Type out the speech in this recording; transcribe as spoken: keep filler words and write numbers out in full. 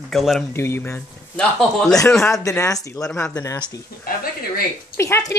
Go let him do you, man. No. Let him have the nasty. Let him have the nasty. I'm not gonna rape. We have to